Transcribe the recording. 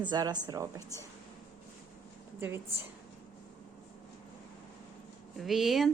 Зараз робить? Дивіться. Він.